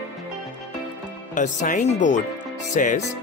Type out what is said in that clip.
A signboard says